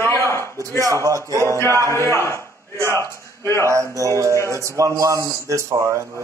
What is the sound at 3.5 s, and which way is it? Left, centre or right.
A man's voice, right.